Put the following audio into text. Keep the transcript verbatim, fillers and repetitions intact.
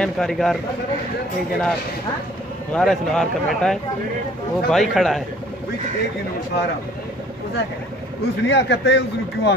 कारीगर ये जनाब वारिस लोहार का बेटा है, वो भाई खड़ा है। सारा उसने कहते उसको क्यों।